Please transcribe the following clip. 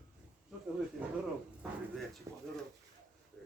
Що ти лисий, здоров? Привет. Здоров.